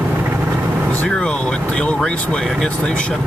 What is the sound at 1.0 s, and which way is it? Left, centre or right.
Speech, centre.